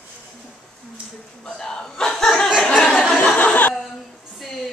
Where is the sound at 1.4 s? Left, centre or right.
Centre.